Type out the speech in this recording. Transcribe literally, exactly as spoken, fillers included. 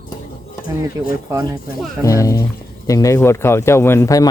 ท่านมีแต่อวยพรให้เพิ่น เอ สำนั้น อจังได้หวดเขาเจ้าเหมือนไผ